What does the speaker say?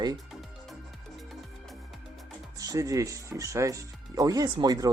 36. O, jest, moi drodzy.